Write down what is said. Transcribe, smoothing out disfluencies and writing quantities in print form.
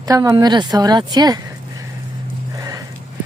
Tam mamy restaurację.